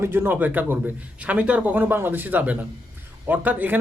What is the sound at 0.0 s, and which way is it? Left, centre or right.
A man's voice, right.